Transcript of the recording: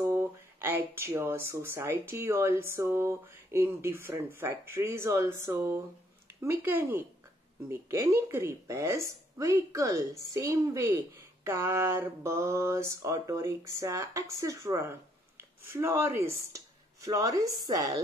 At your society also, in different factories also. Mechanic. Mechanic repairs vehicle, same way, car, bus, auto rickshaw, etc. Florist. Florist sell.